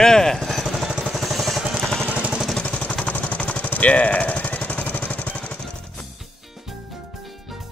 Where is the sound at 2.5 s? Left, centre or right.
Left.